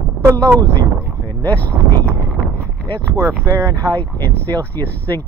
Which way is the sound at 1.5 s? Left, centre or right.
Left.